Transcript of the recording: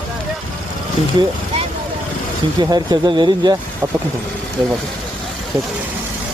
Çünkü herkese verince at bakayım topu. Ver bakayım. Çek.